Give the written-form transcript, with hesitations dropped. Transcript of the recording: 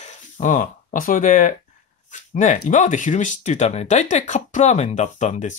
うん。まあ、それで、ね、今まで昼飯って言ったらね、大体カップラーメンだったんです。